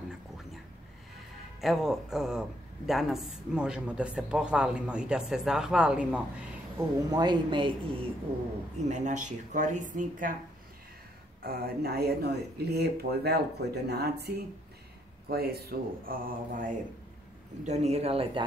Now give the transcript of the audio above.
Kuhinja. Evo, danas možemo da se pohvalimo i da se zahvalimo u moje ime i u ime naših korisnika na jednoj lijepoj, velikoj donaciji koje su donirale.